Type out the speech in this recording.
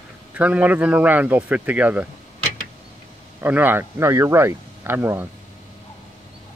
Turn one of them around, they'll fit together. Oh, no, you're right. I'm wrong.